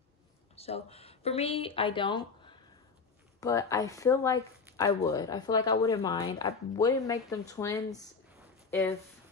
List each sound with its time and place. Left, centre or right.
0.6 s speech: left
3.3 s speech: centre
8.6 s a sound: centre